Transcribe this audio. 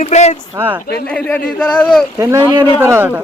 Friends, పెళ్ళైంది కానీ ఈత రాదు. పెళ్ళైంది కానీ ఈత రాదట.